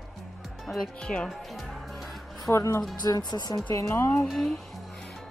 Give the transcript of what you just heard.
Olha aqui, ó. Forno 269.